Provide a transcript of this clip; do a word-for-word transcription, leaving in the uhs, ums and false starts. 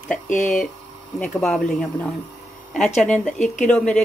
ते एह् में कबाब लगी आं बनान। एह् चने इक किलो मेरे।